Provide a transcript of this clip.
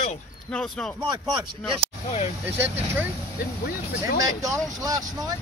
No, it's not. My privacy. No. Yes. Is that the truth? In where? In McDonald's last night?